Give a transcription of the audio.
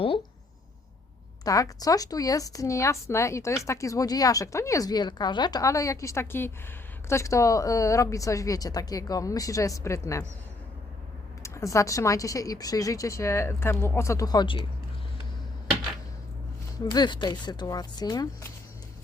Tak, coś tu jest niejasne i to jest taki złodziejaszek. To nie jest wielka rzecz, ale jakiś taki ktoś, kto robi coś, wiecie, takiego, myśli, że jest sprytny. Zatrzymajcie się i przyjrzyjcie się temu, o co tu chodzi. Wy w tej sytuacji.